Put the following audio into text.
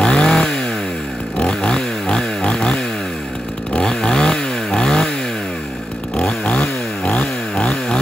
(no speech)